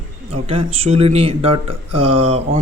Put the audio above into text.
Okay, Shoolini dot.